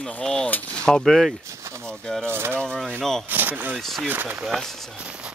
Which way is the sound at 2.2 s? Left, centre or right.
Right.